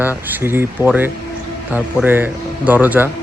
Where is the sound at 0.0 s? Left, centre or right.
Centre.